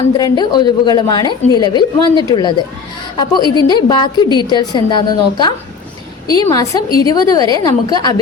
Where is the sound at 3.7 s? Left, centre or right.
Centre.